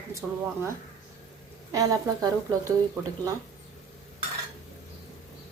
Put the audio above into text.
சொல்லுவாங்க. மேலாப்பில் கருவேப்பிலை தூவி போட்டுக்கலாம்.